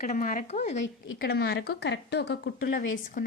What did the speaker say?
ఇక్కడ mark correct ఒక కుట్టులో వేసుకున్న.